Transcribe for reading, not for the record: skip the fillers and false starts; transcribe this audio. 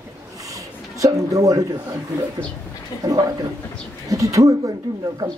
Sak lu do wa chu, an tu chu. An wa chu. Ti thu ko tun na kam.